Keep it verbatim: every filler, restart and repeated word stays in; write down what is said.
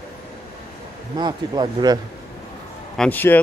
Market Blackborough and share.